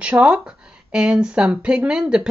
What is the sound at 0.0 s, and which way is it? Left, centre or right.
Speech, right.